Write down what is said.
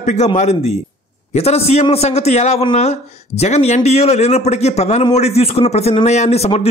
టాపిక్గా మారింది. ఇతర సీఎంల సంగతి ఎలా ఉన్నా జగన్ ఎన్డీఏలో లేనప్పటికీ ప్రధాని మోడీ తీసుకున్న ప్రతి నిర్ణయాన్ని సమర్థిస్తున్నారు.